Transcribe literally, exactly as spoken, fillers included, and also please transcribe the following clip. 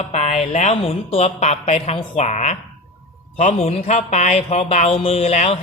ไปแล้วหมุนตัวปรับไปทางขวา พอหมุนเข้าไปพอเบามือแล้ว